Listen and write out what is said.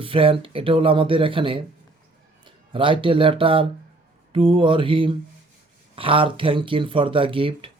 Friend, এটা হলো আমাদের এখানে write a letter to or him her thanking for the gift.